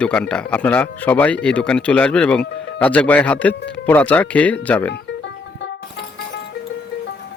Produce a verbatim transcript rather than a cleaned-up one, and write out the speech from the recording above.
দোকানটা। আপনারা সবাই এই দোকানে চলে আসবেন এবং রাজ্জাক ভাইয়ের হাতে পোড়া চা খেয়ে যাবেন।